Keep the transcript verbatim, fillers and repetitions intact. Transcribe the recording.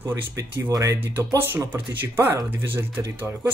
Corrispettivo reddito possono partecipare alla difesa del territorio.